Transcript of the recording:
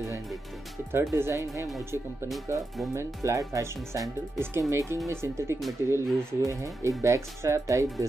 Design देखते हैं। तो थर्ड डिजाइन है मोचे कंपनी का women flat fashion sandal. इसके मेकिंग में synthetic material use हुए हैं। एक back strap type.